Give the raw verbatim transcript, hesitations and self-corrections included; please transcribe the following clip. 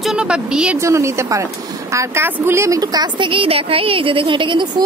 জন্য বা বিয়ের জন্য নিতে পারেন। আর কাজগুলি আমি একটু কাছ থেকেই দেখাই। এই যে দেখুন, এটা কিন্তু ফুল।